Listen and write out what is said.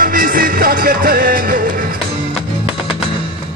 Visita que tengo.